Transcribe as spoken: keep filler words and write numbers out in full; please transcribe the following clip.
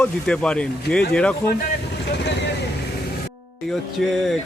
দিতে পারেন, যে যেরকম। এই হচ্ছে।